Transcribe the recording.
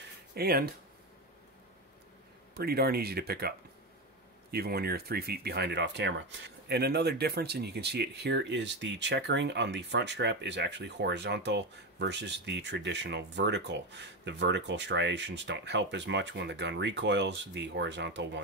And pretty darn easy to pick up, even when you're 3 feet behind it off camera. And another difference, and you can see it here, is the checkering on the front strap is actually horizontal versus the traditional vertical. The vertical striations don't help as much when the gun recoils. The horizontal